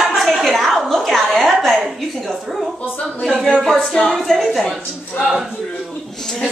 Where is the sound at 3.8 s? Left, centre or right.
Centre.